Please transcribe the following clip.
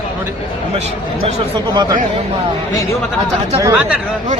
ನೋಡಿ. ಉಮೇಶ್ ಅವ್ರು ಸ್ವಲ್ಪ ಮಾತಾಡಿ. ನೀವು ಮಾತಾಡ್ರಿ.